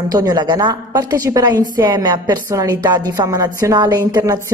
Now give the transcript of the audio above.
Antonio Laganà parteciperà insieme a personalità di fama nazionale e internazionale.